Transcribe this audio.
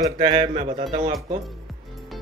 लगता है मैं बताता हूँ आपको।